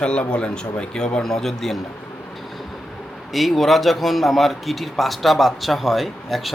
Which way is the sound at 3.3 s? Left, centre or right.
Centre.